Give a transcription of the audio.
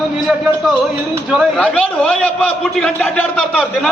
ಇಲ್ಲಿ ಅಡ್ಡಾಡ್ತಾವ, ಇಲ್ಲಿ ಜ್ವರ. ರಗಡ್ ಹೋಯಪ್ಪ, ಬುಟ್ಟಿ ಗಂಟೆ ಅಡ್ಡಾಡ್ತಾ ಇರ್ತಾವ ದಿನ.